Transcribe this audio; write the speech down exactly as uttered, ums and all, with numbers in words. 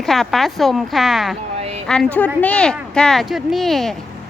ค่ะปลาสมค่ะ อันชุดนี้ค่ะ ชุดนี้